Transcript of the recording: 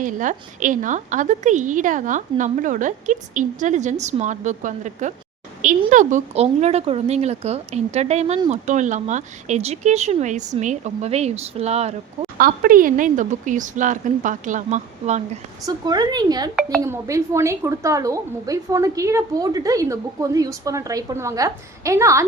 இல்லை. ஏன்னா அதுக்கு ஈடாக தான் நம்மளோட kids intelligence smart book வந்திருக்கு. இந்த புக் உங்களோட குழந்தைங்களுக்கு என்டர்டெயின்மெண்ட் மட்டும் இல்லாமல் எஜுகேஷன் வைஸுமே ரொம்பவே யூஸ்ஃபுல்லாக இருக்கும். அப்படி என்ன இந்த புக் யூஸ்ஃபுல்லாக இருக்குன்னு பார்க்கலாமா? வாங்க. ஸோ குழந்தைங்க நீங்கள் மொபைல் ஃபோனே கொடுத்தாலும் மொபைல் ஃபோனை கீழே போட்டுட்டு இந்த புக் வந்து யூஸ் பண்ண ட்ரை பண்ணுவாங்க. ஏன்னா